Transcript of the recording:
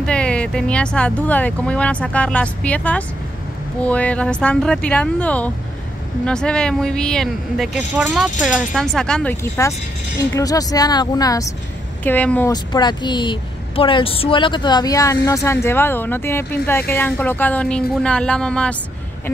Tenía esa duda de cómo iban a sacar las piezas, pues las están retirando. No se ve muy bien de qué forma, pero las están sacando y quizás incluso sean algunas que vemos por aquí, por el suelo, que todavía no se han llevado. No tiene pinta de que hayan colocado ninguna lama más en